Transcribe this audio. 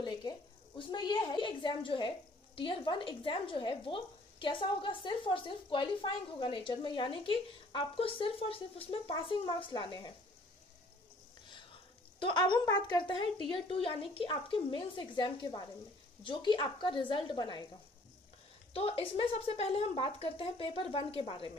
लेके, उसमें यह है कि एग्जाम जो है, टियर 1 एग्जाम जो है वो कैसा होगा, सिर्फ और सिर्फ क्वालिफाइंग होगा नेचर में, यानी कि आपको सिर्फ और सिर्फ उसमें पासिंग मार्क्स लाने हैं। तो अब हम बात करते हैं टियर 2 यानी कि आपके मेंस एग्जाम के बारे में, जो कि आपका रिजल्ट बनाएगा। तो इसमें सबसे पहले हम बात करते हैं पेपर 1 के बारे में।